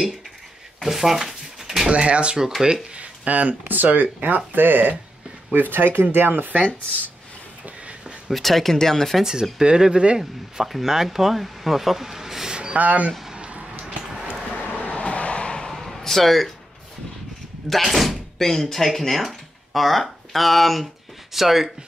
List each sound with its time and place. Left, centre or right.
0.8 s drawer open or close: centre
1.9 s speech: right
3.0 s speech: right
8.3 s speech: centre
9.2 s speech: centre
10.6 s speech: centre
12.7 s speech: right
13.3 s a sound: right
14.7 s vehicle: left
15.7 s a sound: centre
17.6 s speech: centre